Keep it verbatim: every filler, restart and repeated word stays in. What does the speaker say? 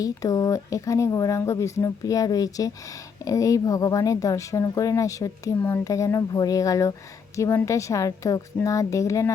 তো এখানে গৌরাঙ্গ বিষ্ণুপ্রিয়া রয়েছে। এই ভগবানের দর্শন করে না সত্যি মনটা যেন ভরে গেল, জীবনটা সার্থক। না দেখলে না।